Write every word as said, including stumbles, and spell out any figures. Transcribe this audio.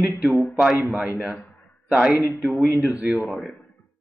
Two pi minus sine two into zero വരും.